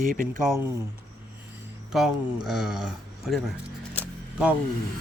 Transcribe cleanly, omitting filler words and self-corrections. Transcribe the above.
นี้เป็นกล้อง เขาเรียกอะไร กล้อง